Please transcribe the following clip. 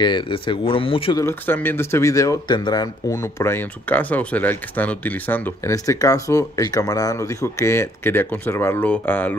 Que de seguro muchos de los que están viendo este video tendrán uno por ahí en su casa o será el que están utilizando. En este caso, el camarada nos dijo que quería conservarlo lo